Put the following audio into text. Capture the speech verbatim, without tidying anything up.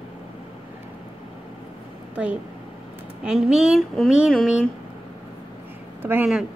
طيب، عند مين ومين ومين؟ طبعا هنا.